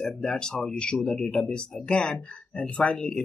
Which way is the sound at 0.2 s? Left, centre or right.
Centre.